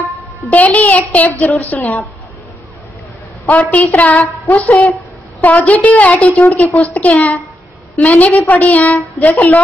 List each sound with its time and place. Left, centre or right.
0.5 s a child's voice: left
3.7 s a woman's voice: left